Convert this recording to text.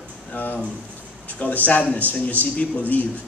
what you call the sadness when you see people leave.